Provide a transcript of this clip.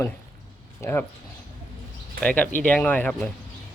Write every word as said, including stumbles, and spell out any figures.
นะครับ ไปกับอีแดงน้อยครับมือ